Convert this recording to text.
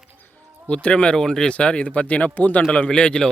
உத்திரமேரூர் ஒன்றியம் சார். இது பார்த்தீங்கன்னா பூந்தண்டலம் வில்லேஜில்.